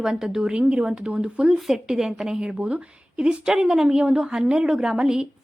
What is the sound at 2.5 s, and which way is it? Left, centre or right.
A woman's voice, right.